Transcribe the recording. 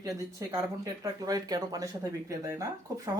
দিচ্ছে, carbon tetrachloride কেন পানির সাথে বিক্রিয়া দেয় না? খুব সহজ।